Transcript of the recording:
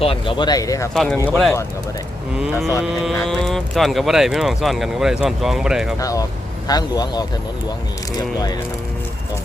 ซ้อนก็บ่ได้เด้ครับ ซ้อนกันก็บ่ได้ ซ้อนก็บ่ได้ ถ้าซ้อนแข็งหนักเลย ซ่อนก็บ่ได้พี่น้องซ่อนกันก็บ่ได้ซ่อนซองบ่ได้ครับ ถ้าออกทางหลวงออกถนนหลวงนี่เรียบร้อยนะครับ ต้อง